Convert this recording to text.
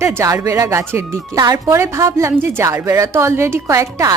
Gerbera গাছের দিকে। তারপরে ভাবলাম যে জারবেরা তো অলরেডি কয়েকটা।